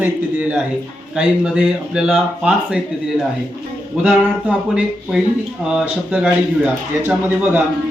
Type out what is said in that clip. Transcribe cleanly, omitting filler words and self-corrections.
साहित्य दिलेले आहे, काहींमध्ये आपल्याला 5 साहित्य दिलेले आहे. उदाहरणार्थ आपण एक पहिली शब्दगाडी घेऊया. याच्यामध्ये बघा.